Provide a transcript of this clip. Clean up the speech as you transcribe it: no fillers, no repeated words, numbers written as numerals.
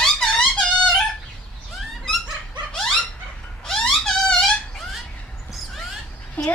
Hey.